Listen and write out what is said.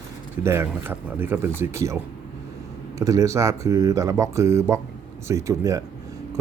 สีแดงนะครับ อันนี้ก็เป็นสีเขียว ก็ที่เรียนทราบคือแต่ละบล็อกคือบล็อก4จุดเนี่ย